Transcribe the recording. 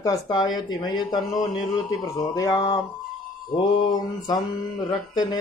रक्तहस्ताय धीमहि तन्नो निवृत्ति प्रचोदयात्। ॐ सं रक्त।